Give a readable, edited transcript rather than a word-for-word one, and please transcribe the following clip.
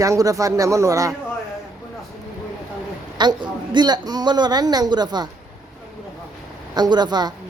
আঙ্গুরাফার না মনোয়ারা দিলা মনোয়ারা না আঙ্গুরাফা? আঙ্গুরাফা।